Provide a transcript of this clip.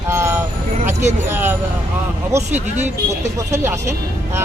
আজকে অবশ্যই দিদি প্রত্যেক বছরই আসেন।